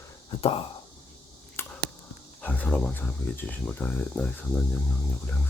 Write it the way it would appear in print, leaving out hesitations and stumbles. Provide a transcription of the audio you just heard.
했다. 한 사람 한 사람에게 진심을 다해 나의 선한 영향력을.